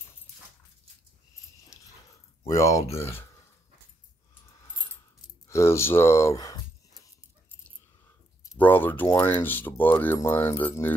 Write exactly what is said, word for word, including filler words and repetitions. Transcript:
We all did. His uh, brother Dwayne's the buddy of mine that knew.